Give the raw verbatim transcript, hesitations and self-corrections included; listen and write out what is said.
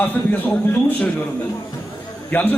Afet Bilgisi okuduğumu söylüyorum ben. Yanlış.